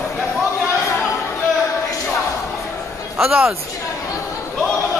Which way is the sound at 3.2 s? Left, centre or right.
Centre.